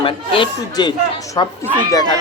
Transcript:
A to Z সব কিছুই দেখানো।